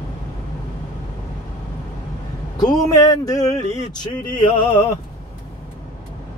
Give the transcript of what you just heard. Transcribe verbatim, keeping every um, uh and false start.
구맨들 이칠이야.